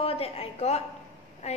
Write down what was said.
That I got. I